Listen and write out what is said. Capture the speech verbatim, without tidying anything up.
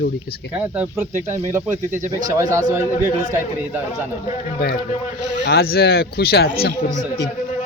जोडी कसं काय? काय आता प्रत्येक टायमिंगला पळते, त्याच्यापेक्षा वाईज आज वाईज वेगळंच काहीतरी जा- जाणवलं. बर बर. आज अं, खुश आहात संपूर्ण टीम?